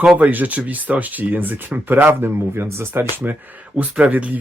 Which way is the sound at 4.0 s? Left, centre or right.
Right.